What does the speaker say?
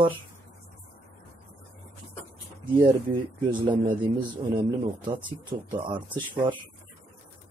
Var. Diğer bir gözlemlediğimiz önemli nokta, TikTok'ta artış var.